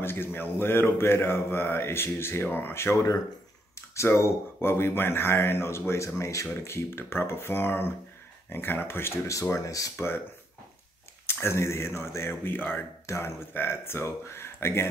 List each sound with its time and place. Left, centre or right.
0.0 s speech: left
9.3 s speech: left
9.9 s speech: left
11.2 s speech: left
13.0 s speech: left